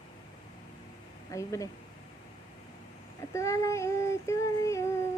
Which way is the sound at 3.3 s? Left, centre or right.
Centre.